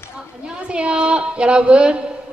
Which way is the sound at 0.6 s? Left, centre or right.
Centre.